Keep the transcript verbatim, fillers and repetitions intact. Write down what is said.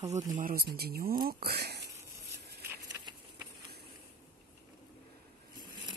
Холодный морозный денек.